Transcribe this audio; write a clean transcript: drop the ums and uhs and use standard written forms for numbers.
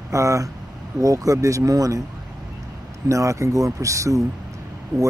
I woke up this morning. Now I can go and pursue what